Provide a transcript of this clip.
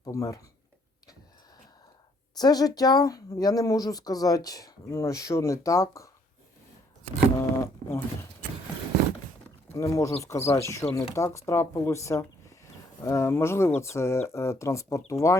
Помер. Це життя, я не можу сказати, що не так. Ой. Не можу сказати, що не так трапилося. Можливо, це транспортування.